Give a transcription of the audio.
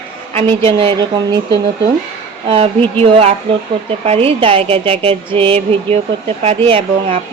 আমি যেন এরকম নিত্য নতুন ভিডিও আপলোড করতে পারি, জায়গায় জায়গায় যেয়ে ভিডিও করতে পারি এবং।